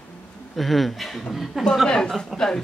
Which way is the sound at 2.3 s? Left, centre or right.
Centre.